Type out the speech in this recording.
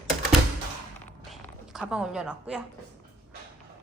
네, 가방 올려놨고요.